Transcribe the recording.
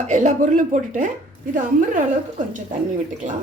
எல்லா பொருளும் போட்டுட்டேன். இது அமுற அளவுக்கு கொஞ்சம் தண்ணி விட்டுக்கலாம்.